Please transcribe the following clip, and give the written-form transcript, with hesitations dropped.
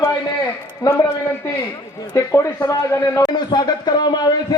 ભાઈને નમ્ર વિનંતી કે કોળી સમાજ અને નવનું સ્વાગત કરવામાં આવે છે.